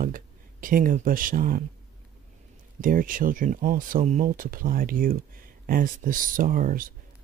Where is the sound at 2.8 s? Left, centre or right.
Right.